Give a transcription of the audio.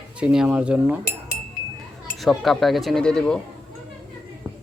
চিনি আমার জন্য। সব কাপে আগে চিনি দিয়ে দিব।